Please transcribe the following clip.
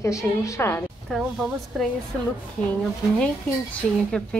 Achei um charme. Então vamos para esse lookinho bem quentinho que eu peguei.